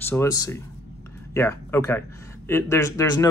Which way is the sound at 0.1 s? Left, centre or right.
Centre.